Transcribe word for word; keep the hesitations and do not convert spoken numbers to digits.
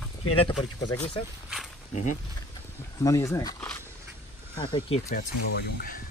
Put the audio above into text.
És letakarítjuk az egészet. Uh-huh. Na nézd meg! Hát egy két perc múlva vagyunk.